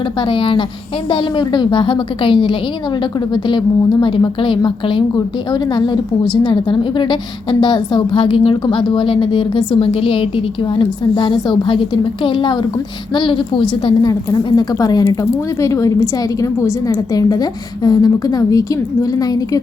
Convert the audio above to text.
പറയാണ്, എന്തായാലും ഇവരുടെ വിവാഹമൊക്കെ കഴിഞ്ഞില്ല, ഇനി നമ്മുടെ കുടുംബത്തിലെ 3 മരുമക്കളെയും മക്കളെയും കൂട്ടി ഒരു നല്ലൊരു പൂജ നടത്തണം. ഇവരുടെ സൗഭാഗ്യങ്ങൾക്കും അതുപോലെ തന്നെ ദീർഘസുമംഗലിയായിട്ടിരിക്കുവാനും സന്താന സൗഭാഗ്യത്തിനുമൊക്കെ എല്ലാവർക്കും നല്ലൊരു പൂജ തന്നെ നടത്തണം എന്നൊക്കെ പറയാൻ കേട്ടോ. 3 പേരും ഒരുമിച്ചായിരിക്കണം പൂജ നടത്തേണ്ടത്. നമുക്ക് നവ്യയ്ക്കും അതുപോലെ നയനയ്ക്കും.